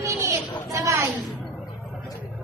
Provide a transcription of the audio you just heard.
Minute, sabay.